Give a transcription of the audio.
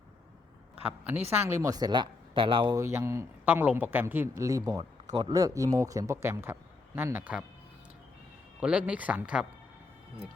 ครับ อันนี้สร้างรีโมทเสร็จแล้ว แต่เรายังต้องลงโปรแกรมที่รีโมท กดเลือก emo เขียนโปรแกรมครับ นั่นนะครับ กดเลือกนิกสันครับ